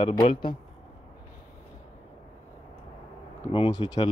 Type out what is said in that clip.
Dar vuelta. Vamos a echar.